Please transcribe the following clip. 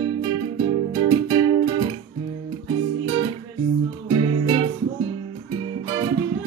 I see the crystal raindrops fall.